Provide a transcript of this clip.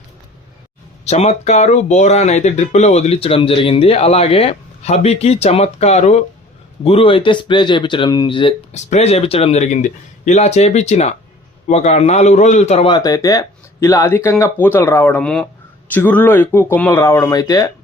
చమత్కారు boron అయితే డ్రిప్పులో వదిలించడం జరిగింది. అలాగే హబీకి చమత్కారు గురు అయితే స్ప్రే చేయించడం జరిగింది. ఇలా చేపించిన ఒక 4 రోజుల తర్వాత అయితే ఇలా అధికంగా పూతలు రావడము, చిగురులో ఎక్కువ కొమ్మలు రావడం అయితే.